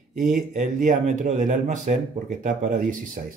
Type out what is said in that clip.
Y el diámetro del almacén, porque está para 16.